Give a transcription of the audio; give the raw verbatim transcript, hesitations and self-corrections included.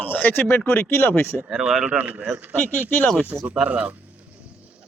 Achievement করি কি লাভ হয়েছে? কি কি কি লাভ হয়েছে? জুতার।